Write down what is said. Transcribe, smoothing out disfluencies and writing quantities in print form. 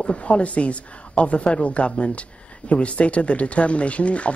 The policies of the federal government. He restated the determination of